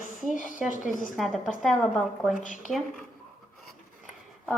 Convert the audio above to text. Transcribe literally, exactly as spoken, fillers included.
Все, что здесь надо. Поставила балкончики.